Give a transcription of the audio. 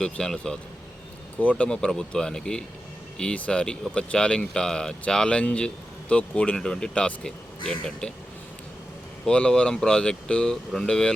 YouTube channel స్వాగతం. కూటమి ప్రభుత్వానికి ఈసారి ఒక ఛాలెంజ్తో కూడినటువంటి టాస్క్ ఏంటంటే, పోలవరం ప్రాజెక్టు 2000.